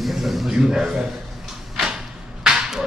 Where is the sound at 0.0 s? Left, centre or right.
Centre.